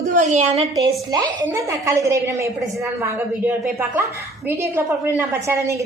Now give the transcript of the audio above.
புது வகையான டேஸ்ட்டில் இந்த தக்காளி கிரேவி நம்ம எப்படி செஞ்சாலும் வாங்க வீடியோவில் போய் பார்க்கலாம். வீடியோக்குள்ள பார்க்கணும் நம்ம சேனல் நீங்கள்.